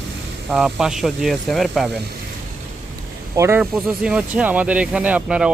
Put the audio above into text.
500 GSM এর পাবেন। Order processing হচ্ছে আমাদের এখানে আপনারা।